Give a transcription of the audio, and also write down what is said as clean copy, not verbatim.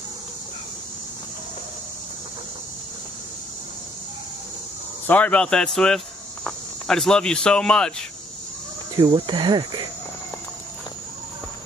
Sorry about that, Swift. I just love you so much. Dude, what the heck?